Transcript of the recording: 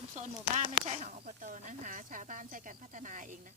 โซนหมู่บ้านไม่ใช่ของอบตนะคะ ชาวบ้านช่วยกันพัฒนาเองนะคะ